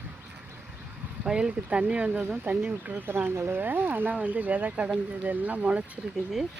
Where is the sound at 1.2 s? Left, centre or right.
Centre.